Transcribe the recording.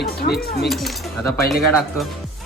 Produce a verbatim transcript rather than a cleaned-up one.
Mix mix mix. आता पहिले काय टाकतो?